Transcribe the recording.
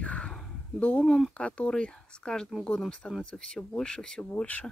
Домом, который с каждым годом становится все больше, все больше.